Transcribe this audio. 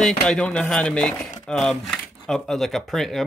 Think I don't know how to make like a print.